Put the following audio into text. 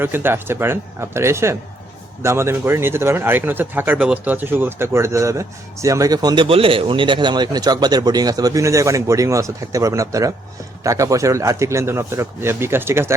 কিন্তু আসতে পারেন, আপনারা এসে দামাদামি করে নিয়ে যেতে পারবেন। আর এখানে হচ্ছে থাকার ব্যবস্থা আছে, সুব্যবস্থা করে দিতে যাবে। সিয়াম ভাইকে ফোন দিয়ে বললে উনি দেখা যায় আমাদের এখানে চকবাজার বোর্ডিং আছে বা বিভিন্ন জায়গায় অনেক বোর্ডিংও আছে, থাকতে পারবেন আপনারা। টাকা পয়সার আর্থিক লেনদেন আপনারা বিকাশ টিকাশ।